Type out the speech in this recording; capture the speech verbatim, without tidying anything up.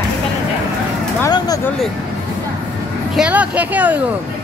মাৰক না জলদি, খেলো শেষে হৈ গ'ল।